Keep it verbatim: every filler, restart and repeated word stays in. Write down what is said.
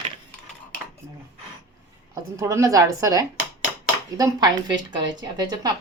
बघा. अजून थोडं ना जाडसर आहे, एकदम फाईन पेस्ट करायची. आता ह्याच्यात ना.